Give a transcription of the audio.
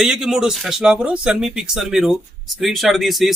1000కి 3 special offer. Send me pics అని మీరు screen shot తీసి.